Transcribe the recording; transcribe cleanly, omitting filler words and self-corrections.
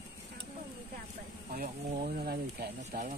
Kayak ngono kan digaekno dalan.